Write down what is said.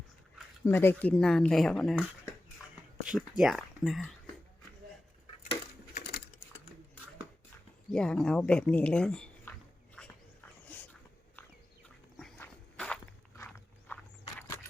ไม่ได้กินนานแล้วนะ คิดอยากนะคะ ย่างเอาแบบนี้เลย